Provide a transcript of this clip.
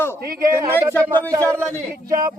ठीक आहे. आता ते त्यांना एक शब्द विचारला नाही. इच्छा.